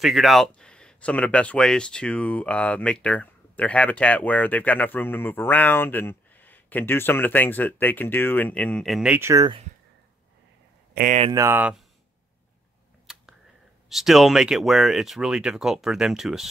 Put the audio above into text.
Figured out some of the best ways to make their habitat where they've got enough room to move around and can do some of the things that they can do in nature, and still make it where it's really difficult for them to